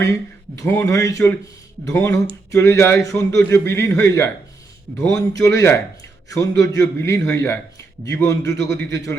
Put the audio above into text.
ধন চলে যায়, সৌন্দর্য বিলীন হয়ে যায়। ধন চলে যায়, সৌন্দর্য বিলীন হয়ে যায়। জীবন দ্রুতগতিতে চলে।